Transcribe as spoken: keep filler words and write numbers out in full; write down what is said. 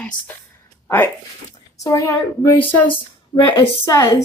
Alright, so right here where it says where it says.